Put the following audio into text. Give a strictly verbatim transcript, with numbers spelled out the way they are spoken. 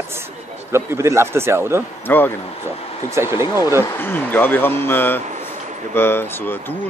Ich glaube, über den läuft das ja, oder? Ja, genau. So. Klingt es eigentlich länger, oder? Ja, wir haben äh, ich hab so ein Duo.